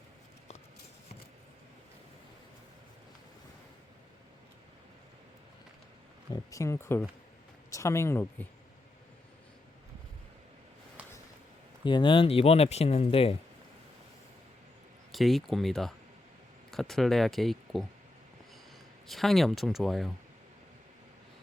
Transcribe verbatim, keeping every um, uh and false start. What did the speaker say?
핑크 차밍 루비. 얘는 이번에 피는데 게이꼬입니다. 카틀레아 게이꼬. 향이 엄청 좋아요.